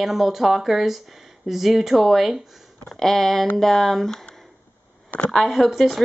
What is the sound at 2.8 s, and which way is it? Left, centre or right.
Speech, centre.